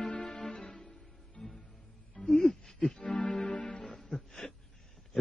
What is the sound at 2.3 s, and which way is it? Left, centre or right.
Music, centre.